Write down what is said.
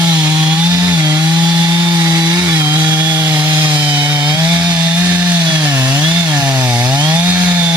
(no speech)